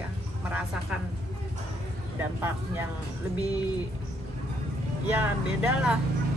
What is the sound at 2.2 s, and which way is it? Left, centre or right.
Speech, centre.